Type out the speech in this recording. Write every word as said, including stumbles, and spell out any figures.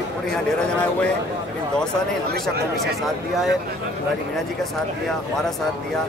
पूरे यहाँ डेरा जमाए हुए हैं, लेकिन दौसा ने हमेशा कांग्रेस का साथ दिया है, मुरारी मीणा जी का साथ दिया, हमारा साथ दिया।